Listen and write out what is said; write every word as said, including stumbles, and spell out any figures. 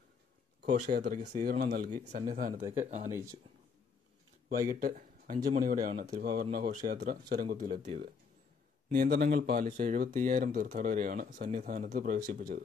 ഘോഷയാത്രയ്ക്ക് സ്വീകരണം നൽകി സന്നിധാനത്തേക്ക് ആനയിച്ചു. വൈകിട്ട് അഞ്ച് മണിയോടെയാണ് തിരുവാഭരണ ഘോഷയാത്ര ശരംകുത്തിയിലെത്തിയത്. നിയന്ത്രണങ്ങൾ പാലിച്ച് എഴുപത്തിയ്യായിരം തീർത്ഥാടകരെയാണ് സന്നിധാനത്ത് പ്രവേശിപ്പിച്ചത്.